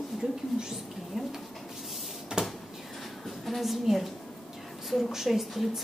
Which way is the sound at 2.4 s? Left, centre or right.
Centre.